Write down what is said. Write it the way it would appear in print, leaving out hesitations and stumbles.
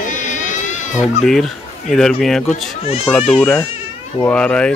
Hog deer इधर भी हैं कुछ, वो थोड़ा दूर है, वो आ रहा है।